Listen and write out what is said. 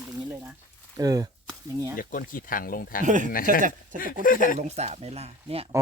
อย่างนี้เลยนะ เออ อย่างเงี้ย อย่าก้นขี้ถังลงทางนะ ฉันจะก้นที่ถังลงสระไหมล่ะเนี่ย